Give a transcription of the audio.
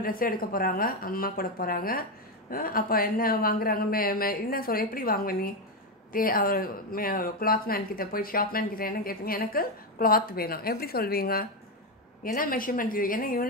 Dress எடுக்க போகிறாங்க, அம்மா கூட போகிறாங்க. அப்போ என்ன வாங்குறாங்க? என்ன சொல், எப்படி வாங்குவ நீ? அவர் கிளாத் மேன் கிட்ட போய், ஷாப் மேன் கிட்ட என்ன கேட்பீங்க? எனக்கு கிளாத் வேணும். எப்படி சொல்வீங்க? என்ன மெஷர்மெண்ட், என்ன?